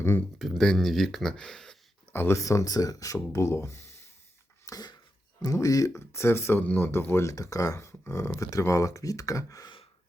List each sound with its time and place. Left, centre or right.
0.3 s speech: centre
2.1 s speech: left
2.4 s speech: left
4.6 s a sound: left
5.4 s speech: left
6.1 s speech: left
7.3 s speech: left
7.8 s speech: left